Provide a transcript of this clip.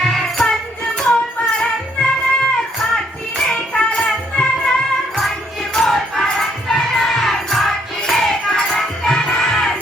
பஞ்சு போல் பறந்தனர், காற்றிலே கலந்தனர். பஞ்சு போல் பறந்தனர், காற்றிலே கலந்தனர்.